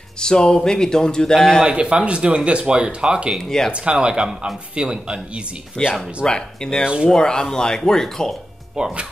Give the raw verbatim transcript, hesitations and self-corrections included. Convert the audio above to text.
So maybe don't do that. I mean, like if I'm just doing this while you're talking, Yeah. it's kind of like I'm I'm feeling uneasy for yeah, some reason. right. And then That's true. or I'm like, where you're cold. Or I'm